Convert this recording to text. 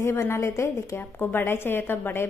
ही बना लेते हैं। देखिए आपको बड़ा चाहिए तो बड़े।